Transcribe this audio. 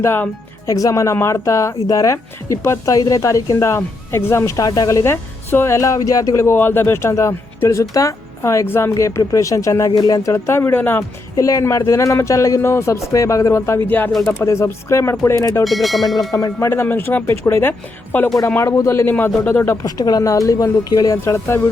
ಎಕ್ಸಾಮನ್ನು ಮಾಡ್ತಾ ಇದ್ದಾರೆ. 25ನೇ ತಾರೀಕಿಂದ ಎಕ್ಸಾಮ್ ಸ್ಟಾರ್ಟ್ ಆಗಲಿದೆ. ಸೊ ಎಲ್ಲ ವಿದ್ಯಾರ್ಥಿಗಳಿಗೂ all the best ಅಂತ ತಿಳಿಸುತ್ತಾ, ಎಕ್ಸಾಮ್ಗೆ ಪ್ರಿಪ್ರೇಷನ್ ಚೆನ್ನಾಗಿರಲಿ ಅಂತ ಹೇಳ್ತಾ ವಿಡಿಯೋನ ಇಲ್ಲೇ ಎಂಡ್ ಮಾಡ್ತಿದ್ದೇನೆ. ನಮ್ಮ ಚಾನಲ್ಗೆ ಇನ್ನೂ ಸಬ್ಸ್ಕ್ರೈಬ್ ಆಗದಿರುವಂಥ ವಿದ್ಯಾರ್ಥಿಗಳು ತಪ್ಪದೆ ಸಬ್ಸ್ಕ್ರೈಬ್ ಮಾಡ್ಕೊಳ್ಳಿ. ಏನೇ ಡೌಟ್ ಇದ್ದರೆ ಕಮೆಂಟ್ ಮೂಲಕ ಕಮೆಂಟ್ ಮಾಡಿ. ನಮ್ಮ ಇನ್ಸ್ಟಾಗ್ರಾಮ್ ಪೇಜ್ ಕೂಡ ಇದೆ, ಫಾಲೋ ಕೂಡ ಮಾಡ್ಬೋದು. ಅಲ್ಲಿ ನಿಮ್ಮ ದೊಡ್ಡ ದೊಡ್ಡ ಪ್ರಶ್ನೆಗಳನ್ನು ಅಲ್ಲಿ ಬಂದು ಕೇಳಿ ಅಂತ ಹೇಳ್ತಾ.